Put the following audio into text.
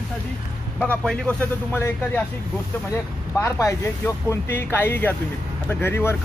साठी बघा, पहिली गोष्ट तर तुम्हाला एखादी अशी गोष्ट म्हणजे बार पाहिजे किंवा कोणतीही काही घ्या तुम्ही. आता घरी.